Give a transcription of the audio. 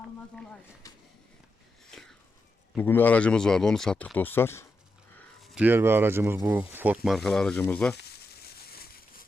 Bugün bir aracımız vardı, onu sattık dostlar. Diğer bir aracımız bu Ford markalı aracımızda.